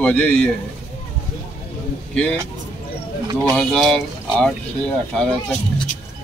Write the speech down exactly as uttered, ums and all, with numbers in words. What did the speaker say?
वजह ये है कि दो हज़ार आठ से अठारह तक।